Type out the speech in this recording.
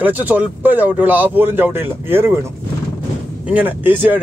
Clutch സ്വല്പം ചവിട്ടിയുള്ളൂ, ആ പോലും ചവിട്ടിയില്ല, ഗിയർ വീണു. ഇങ്ങനെ ഈസിയായിട്ട്.